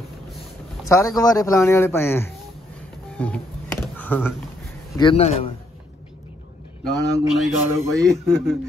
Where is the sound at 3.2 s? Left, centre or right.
Centre.